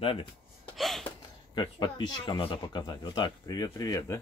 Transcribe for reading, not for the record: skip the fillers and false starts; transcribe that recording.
Да, Лиз? Как подписчикам надо показать. Вот так, привет-привет, да?